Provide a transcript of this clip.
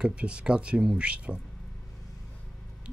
Конфискации имущества.